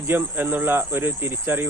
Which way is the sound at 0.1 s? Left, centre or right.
Right.